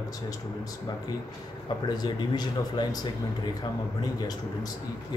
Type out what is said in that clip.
છે સ્ટુડન્ટ્સ. બાકી આપણે જે division of line segment રેખામાં ભણી ગયા સ્ટુડન્ટ્સ, એ.